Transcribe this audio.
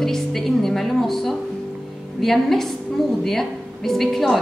Riste innimellom også. Vi er mest modige hvis vi klarer.